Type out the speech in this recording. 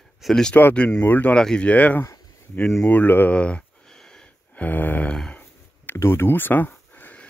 C'est l'histoire d'une moule dans la rivière, une moule d'eau douce, hein.